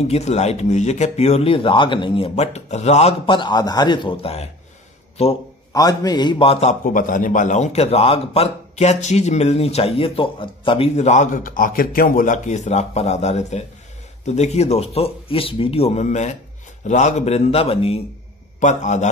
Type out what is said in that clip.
गीत light music है, purely राग नहीं है, बट राग पर आधारित होता है। तो आज मैं यही बात आपको बताने वाला हूं कि राग पर क्या चीज मिलनी चाहिए, तो तभी राग आखिर क्यों बोला कि इस राग पर आधारित है। तो देखिए दोस्तों, इस वीडियो में मैं राग वृंदावनी पर आधारित।